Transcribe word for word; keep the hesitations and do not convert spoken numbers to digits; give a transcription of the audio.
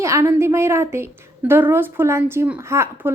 आनंदीमय राहते. दररोज फुलांची हा फुल.